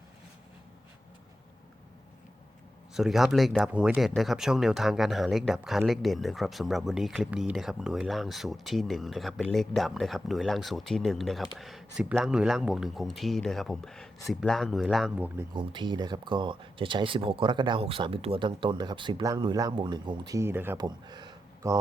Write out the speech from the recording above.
สวัสดีครับเลขดับหวยเด็ดนะครับช่องแนวทางการหาเลขดับคันเลขเด่นนะครับสำหรับวันนี้คลิปนี้นะครับหน่วยล่างสูตรที่1นะครับเป็นเลขดับนะครับหน่วยล่างสูตรที่1นะครับ10ล่างหน่วยล่างบวก1คงที่นะครับผม10ล่างหน่วยล่างบวก1คงที่นะครับก็จะใช้16กรกฎาคม63เป็นตัวตั้งต้นนะครับ10ล่างหน่วยล่างบวก1คงที่นะครับผม ก็